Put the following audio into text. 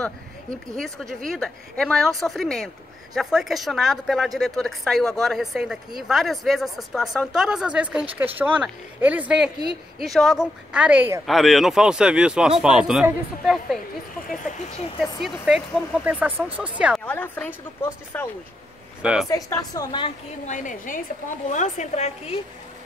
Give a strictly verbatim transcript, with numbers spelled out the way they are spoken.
Em risco de vida, é maior sofrimento. Já foi questionado pela diretora que saiu agora recém daqui, várias vezes essa situação, e todas as vezes que a gente questiona, eles vêm aqui e jogam areia. Areia, não faz um serviço, um asfalto, não faz um né? serviço perfeito. Isso porque isso aqui tinha que ter sido feito como compensação social. Olha a frente do posto de saúde. Para você estacionar aqui numa emergência, para uma ambulância entrar aqui,